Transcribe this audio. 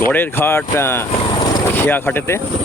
গড়ের ঘাট খেয়াঘাটেতে।